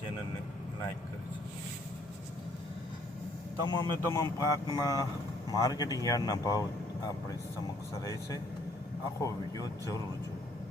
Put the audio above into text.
ચેનલને લાઈક કરી છે. તમામે તમામ પાકના માર્કેટિંગ યાર્ડના ભાવ આપણી સમક્ષ રહેશે. આખો વિડીયો જરૂર જુઓ.